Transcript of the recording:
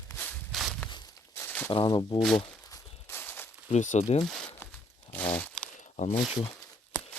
Рано було +1, а ночі.